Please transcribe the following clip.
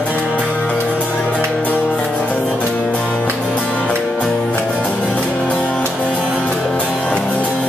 (no speech)